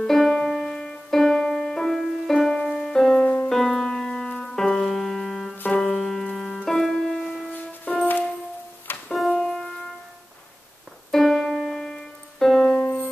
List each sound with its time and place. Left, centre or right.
0.0 s music: centre
9.1 s music: centre
11.1 s keyboard: centre
12.7 s music: left